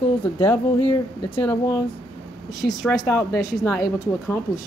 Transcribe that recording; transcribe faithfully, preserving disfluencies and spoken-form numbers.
The Devil here, the Ten of Wands. She's stressed out that she's not able to accomplish.